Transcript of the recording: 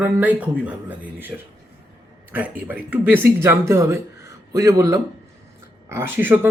রান্নাই খুবই ভালো লাগে ইলিশের। হ্যাঁ, এবার একটু বেসিক জানতে হবে। ওই যে বললাম, 80%